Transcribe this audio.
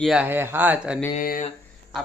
ગયા હે હાથ અને.